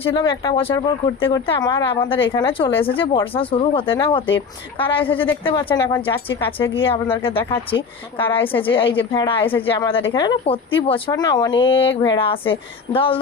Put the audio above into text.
ছিলাম একটা বছর পর ঘুরতে ঘুরতে আমাদের এখানে চলে এসেছে বর্ষা শুরু হতে না হতে। কারা এসেছে দেখতে পাচ্ছেন, এখন যাচ্ছি কাছে গিয়ে আপনাদেরকে দেখাচ্ছি কারা এসেছে। এই যে ভেড়া এসেছে আমাদের এখানে না, প্রতি বছর না অনেক ভেড়া আসে, দল।